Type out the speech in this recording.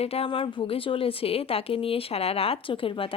এটা আমার ভুগে চলেছে, তাকে নিয়ে সারা রাত চোখের পাতা।